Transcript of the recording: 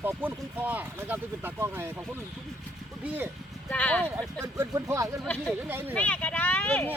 ขอบคุณคุณพ่อนะครับที่เป็นตากล้องให้ขอบคุณคุณพี่ จ้า โอ้ยเอิ้นคุณพ่อเอิ้นคุณพี่ยังไงเนี่ย แม่ก็ได้ เอิ้นแม่